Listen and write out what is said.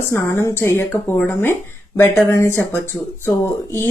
స్నానం చేయకపోవడమే బెటర్ అని చెప్పొచ్చు. సో ఈ